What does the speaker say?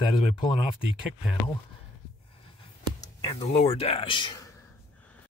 That is by pulling off the kick panel and the lower dash.